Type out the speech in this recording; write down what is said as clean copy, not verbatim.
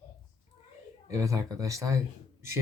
Evet arkadaşlar.